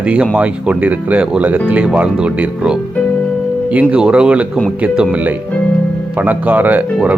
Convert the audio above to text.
அதிகமாகி கொண்டிருக்கிற உலகத்திலே வாழ்ந்து கொண்டிருக்கிறோம். இங்கு உறவுகளுக்கு முக்கியத்துவம் இல்லை. பணக்கார உறவு.